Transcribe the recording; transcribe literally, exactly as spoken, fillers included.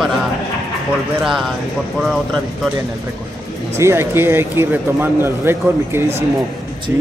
Para volver a incorporar otra victoria en el récord. Sí, hay que, hay que ir retomando el récord, mi queridísimo. Sí.